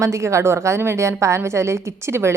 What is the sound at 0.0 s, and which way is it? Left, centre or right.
A woman's voice, right.